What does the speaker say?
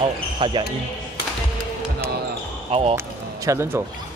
他讲 in。看到了。好哦，challenge 哦。